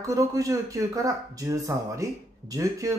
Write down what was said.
169から13割、19%